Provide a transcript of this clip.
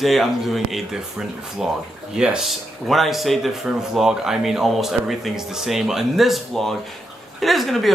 Today I'm doing a different vlog. Yes, when I say different vlog, I mean almost everything's the same. But in this vlog, it is going to be a